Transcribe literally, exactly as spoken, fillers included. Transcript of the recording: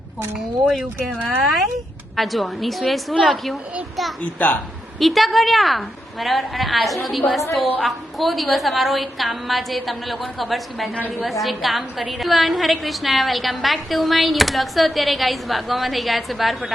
ઓ, એવું કહેવાય. આ જો, નિશુએ શું લખ્યું? ઈતા. ઈતા કર્યા, બરાબર. અને આજનો દિવસ તો આખો દિવસ અમારો એક કામમાં, જે તમને લોકોને ખબર છે કે બે ત્રણ દિવસ જે કામ કરી. Hare Krishna, welcome back to my new vlog. So અત્યારે ગાઈઝ વાગવામાં થઈ ગયા છે બાર.